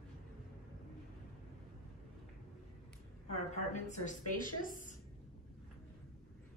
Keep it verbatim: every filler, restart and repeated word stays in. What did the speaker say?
Our apartments are spacious.